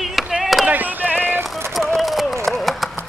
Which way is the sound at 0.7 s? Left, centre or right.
Right.